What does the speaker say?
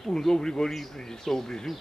Punto 'o frigorifero, ce sta 'o prisutto.